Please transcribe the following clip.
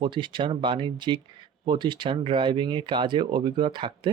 প্রতিষ্ঠান, বাণিজ্যিক প্রতিষ্ঠান, ড্রাইভিংয়ের কাজে অভিজ্ঞতা থাকতে।